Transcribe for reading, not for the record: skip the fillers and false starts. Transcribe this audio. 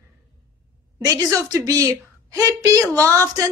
They deserve to be happy, loved, and